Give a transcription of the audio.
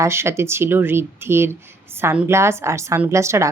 তার সাথে ছিল ঋদ্ধির সানগ্লাস, আর সানগ্লাসটা।